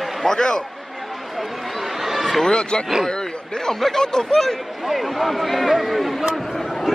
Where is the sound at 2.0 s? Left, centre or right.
Centre.